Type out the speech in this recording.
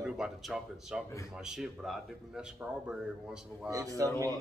Knew about the chocolate. Chocolate is my shit, but I dip in that strawberry every once in a while. It's so many.